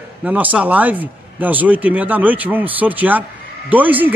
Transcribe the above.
Na nossa live das 8:30 da noite, vamos sortear dois ingressos.